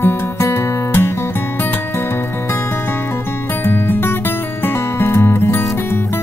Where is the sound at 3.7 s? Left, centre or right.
Left.